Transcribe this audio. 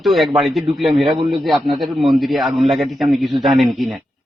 তো এক বাড়িতে ঢুকলাম, এরা বললো যে আপনাদের মন্দিরে আগুন লাগাই দিতে, আপনি কিছু জানেন কিনা।